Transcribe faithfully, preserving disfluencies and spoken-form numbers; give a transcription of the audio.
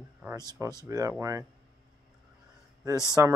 Or it's supposed to be that way. This summer.